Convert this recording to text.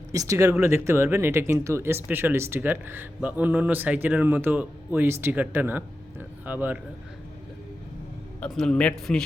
স্টিকারগুলো দেখতে পারবেন, এটা কিন্তু স্পেশাল স্টিকার বা অন্য অন্য সাইকেলের মতো ওই স্টিকারটা না। আবার আপনার ম্যাট ফিনিশ।